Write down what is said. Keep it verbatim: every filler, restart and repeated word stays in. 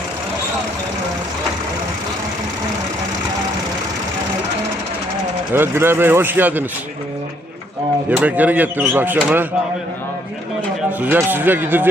Evet Güler Bey, hoş geldiniz. Yemekleri getirdiniz akşama. Sıcak sıcak gidecek.